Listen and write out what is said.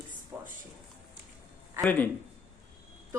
স্পর্শে। নিন।